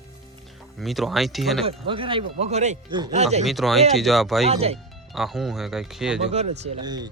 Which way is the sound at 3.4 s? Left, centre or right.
Centre.